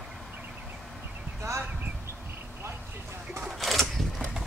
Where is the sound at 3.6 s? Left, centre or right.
Centre.